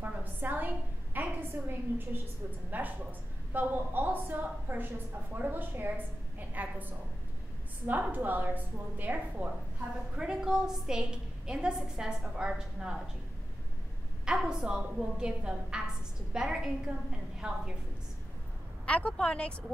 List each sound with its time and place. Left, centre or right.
0.0 s a sound: right
1.1 s a woman's voice: right
8.0 s a woman's voice: right
10.1 s a woman's voice: centre
14.2 s a woman's voice: centre
18.9 s speech: left